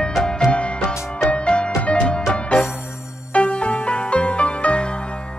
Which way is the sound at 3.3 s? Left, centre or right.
Left.